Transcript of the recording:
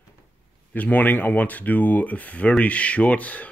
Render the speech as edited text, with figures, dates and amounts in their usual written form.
This morning I want to do a very short